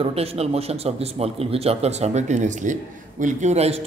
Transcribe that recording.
Rotational motions of this molecule which occur simultaneously will give rise